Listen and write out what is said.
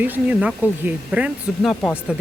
Тижні на Colgate. Бренд, зубна паста.